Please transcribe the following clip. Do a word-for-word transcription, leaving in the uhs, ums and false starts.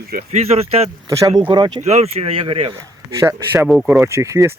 Хвіст росте То ще був коротший? довше, як грива. Ще, ще був коротший хвіст.